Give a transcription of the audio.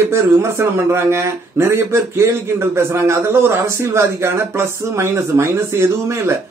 பேர் விமர்சனம் பண்றாங்க, நிறைய பேர் கேலி கிண்டல் பேசுறாங்க. அதெல்லாம் ஒரு அரசியல்வாதிக்கான plus minus, minus எதுவுமே இல்லை.